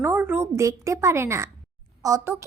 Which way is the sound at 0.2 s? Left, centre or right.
Right.